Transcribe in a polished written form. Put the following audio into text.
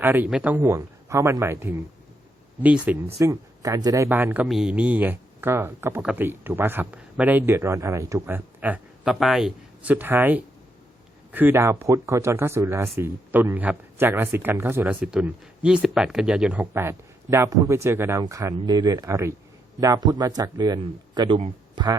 อริไม่ต้องห่วง เพราะมันหมายถึง หนี้สิน ซึ่งการจะได้บ้านก็มีหนี้ไงก็ปกติถูกป่ะครับ ไม่ได้เดือดร้อนอะไรถูกไหมอ่ะต่อไปสุดท้าย คือดาวพุธโคจรเข้าสู่ราศีตุลครับ จากราศีกันเข้าสู่ราศีตุล 28 กันยายน 68 ดาวพุธไปเจอกับดาวอังคารในเรือนอริ ดาวพุธมาจากเรือนกระดุมพระ